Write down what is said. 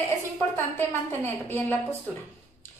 Es importante mantener bien la postura.